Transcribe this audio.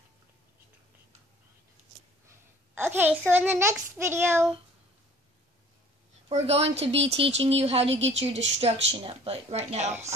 Okay, so in the next video, we're going to be teaching you how to get your destruction up, but right now.